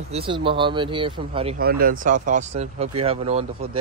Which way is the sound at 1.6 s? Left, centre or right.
Right.